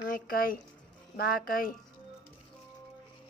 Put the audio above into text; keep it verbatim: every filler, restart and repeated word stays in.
Hai cây, ba cây.